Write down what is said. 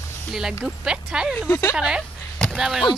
Lilla guppet här, eller vad man ska kalla det. Och där var det någon.